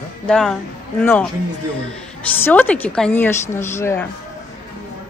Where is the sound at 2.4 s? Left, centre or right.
Centre.